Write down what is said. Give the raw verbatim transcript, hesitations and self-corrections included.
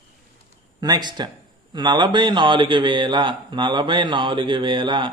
Next నలభై నాలుగు వేల నలభై నాలుగు వేల.